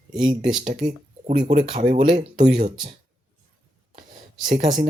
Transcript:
এই দেশটাকে কুড়ে করে খাবে বলে তৈরি হচ্ছে। শেখ হাসিনা।